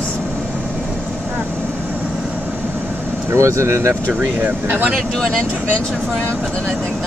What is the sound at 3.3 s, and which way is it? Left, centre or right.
Speech, right.